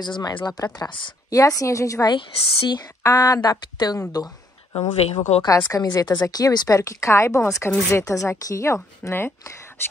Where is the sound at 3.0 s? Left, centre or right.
Left.